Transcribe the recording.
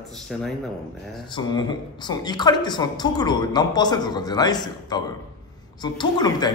してないんだもんね。その怒りって、そのトグロ何パーセントとかじゃないっすよ、多分。そのトグロみたい。